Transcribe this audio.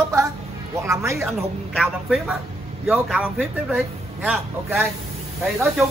Á, hoặc là mấy anh hùng cào bằng phím á, vô cào bằng phím tiếp đi nha. Ok, thì nói chung.